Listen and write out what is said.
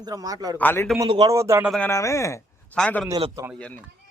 వాళ్ళ ఇంటి ముందు గొడవ వద్దు అంటది కానీ ఆమె సాయంత్రం తెలుస్తాం ఇవన్నీ.